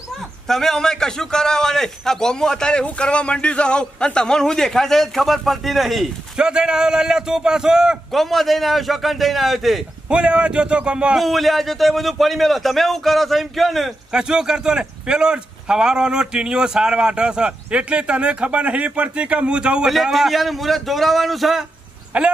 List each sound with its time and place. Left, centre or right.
0.5 s a man's voice: centre
6.3 s a man's voice: centre
8.1 s a man's voice: centre
10.0 s a man's voice: right
11.1 s a man's voice: centre
14.1 s a man's voice: centre
19.9 s a man's voice: centre
22.1 s speech: right